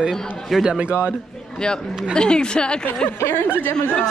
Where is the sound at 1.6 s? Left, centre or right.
Centre.